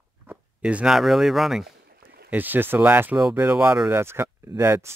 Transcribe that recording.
is not really running. It's just the last little bit of water that's